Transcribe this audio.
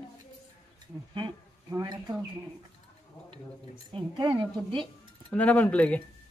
ಎಂಕನೆ ಬುದ್ಧಿ. ಒಂದನ ಪನ್ಪ್ಲೆಗೆ.